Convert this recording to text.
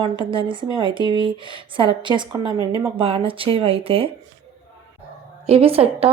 బాగుంటుంది అనేసి మేమైతే ఇవి సెలెక్ట్ చేసుకున్నామండి. మాకు బాగా నచ్చేవి అయితే. ఇవి సెట్.